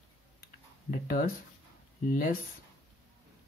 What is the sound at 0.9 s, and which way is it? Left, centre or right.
Speech, left.